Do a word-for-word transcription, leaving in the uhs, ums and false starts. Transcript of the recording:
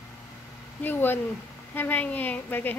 Như Quỳnh hai mươi hai ngàn, bài kỳ.